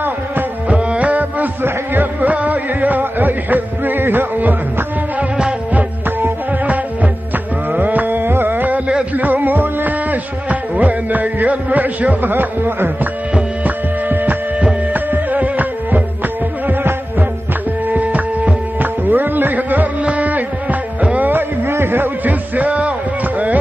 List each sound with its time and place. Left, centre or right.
0.7 s music: right
5.7 s music: right
7.7 s carnatic music: right
9.1 s music: right
13.3 s hum: right
14.9 s music: right
17.8 s music: right
21.3 s music: right